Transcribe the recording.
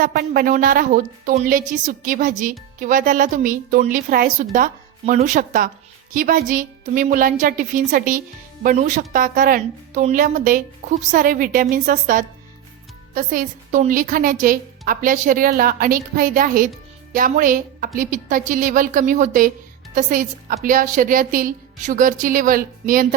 आपण बनवणार आहोत तोंडल्याची सुकी भाजी किंवा त्याला तुम्ही तोंडली फ्रायसुद्धा म्हणू शकता. ही भाजी तुम्ही मुलांच्या टिफिनसाठी बनवू शकता, कारण तोंडल्यामध्ये खूप सारे व्हिटॅमिन्स असतात. तसेच तोंडली खाण्याचे आपल्या शरीराला अनेक फायदे आहेत. यामुळे आपली पित्ताची लेवल कमी होते, तसेच आपल्या शरीरातील शुगरची लेवल नियंत्रण.